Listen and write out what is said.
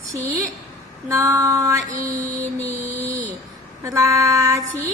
ชิ นออีนี ราชิ